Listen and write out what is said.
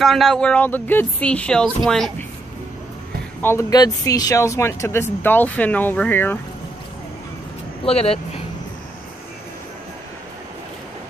Found out where all the good seashells went. All the good seashells went to this dolphin over here. Look at it.